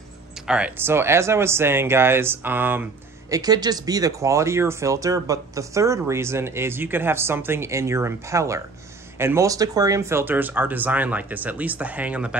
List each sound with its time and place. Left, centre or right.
0.5 s speech: centre